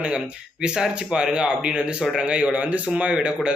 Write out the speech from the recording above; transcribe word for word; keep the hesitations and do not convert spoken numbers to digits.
விசாரிச்சு பாருங்க அப்படின்னு வந்து சொல்றாங்க. இவளை வந்து சும்மா விடக்கூடாது.